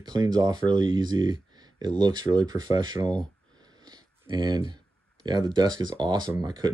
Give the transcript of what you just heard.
It cleans off really easy. It looks really professional. And yeah, the desk is awesome. I couldn't